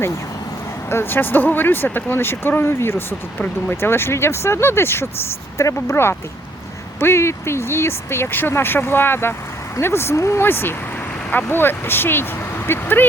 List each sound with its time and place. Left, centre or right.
0.9 s speech: left
3.3 s speech: left
3.8 s speech: left